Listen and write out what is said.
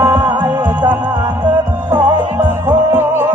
จะหาเงินทองมาขอ